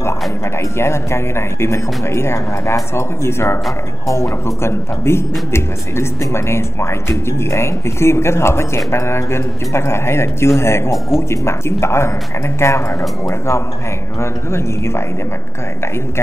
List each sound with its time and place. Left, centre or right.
0.7 s speech: left
4.1 s speech: left
4.6 s speech: left
14.2 s speech: left